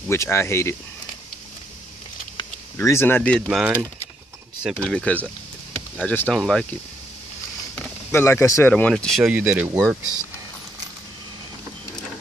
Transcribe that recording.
Which I hate it. The reason I did mine, simply because I just don't like it. But like I said, I wanted to show you that it works.